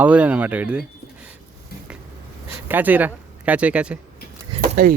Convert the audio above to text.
ఊరేనమాట వీడిది. Catch అయ్యిరా, catch అయ్యి, catch అయ్యి.